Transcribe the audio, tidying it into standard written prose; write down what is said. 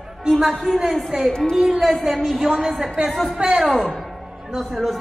Imagínense miles de millones de pesos, pero no se los